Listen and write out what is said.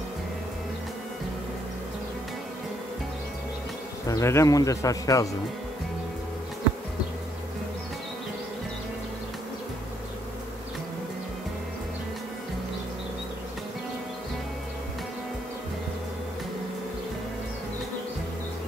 Să vedem unde se așează.